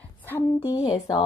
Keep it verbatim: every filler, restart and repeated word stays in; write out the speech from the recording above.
삼 디 해서.